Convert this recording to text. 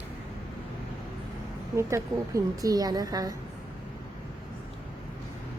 มิตรกูผิงเจียนะคะ